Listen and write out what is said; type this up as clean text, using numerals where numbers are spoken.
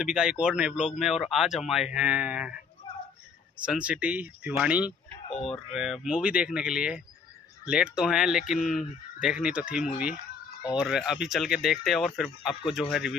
सभी का एक और नए ब्लॉग में। और आज हम आए हैं सन सिटी भिवानी और मूवी देखने के लिए। लेट तो हैं लेकिन देखनी तो थी मूवी, और अभी चल के देखते हैं और फिर आपको जो है रिव्यू।